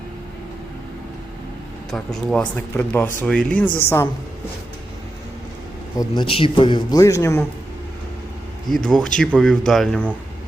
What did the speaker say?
Також власник придбав свої лінзи сам. Одночіпові в ближньому і двохчіпові в дальньому.